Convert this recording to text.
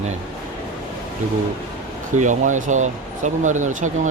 그리고 그 영화에서 서브마리너를 착용할